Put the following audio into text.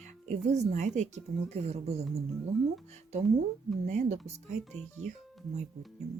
І ви знаєте, які помилки ви робили в минулому, тому не допускайте їх в майбутньому.